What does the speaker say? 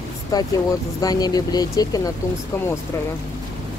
Кстати, вот здание библиотеки на Тумском острове.